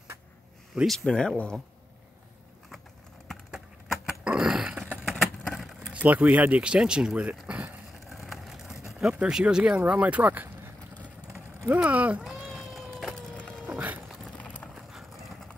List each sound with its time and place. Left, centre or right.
0.8 s speech: centre
3.5 s a sound: centre
5.2 s vehicle: centre
5.9 s speech: centre
8.1 s vehicle: centre
8.8 s speech: centre; by 10.7 s right
11.7 s speech: centre
12.4 s cat: centre
13.4 s a sound: centre
13.7 s a sound: right
14.4 s clip-clop: centre
14.8 s clip-clop: centre